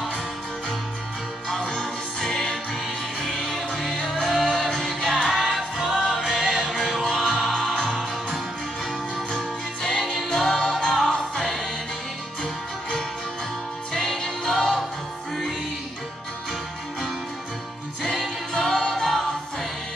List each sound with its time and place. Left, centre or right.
1.7 s music: centre
6.0 s music: centre
9.8 s music: centre
13.9 s music: centre
18.0 s music: centre
18.5 s music: centre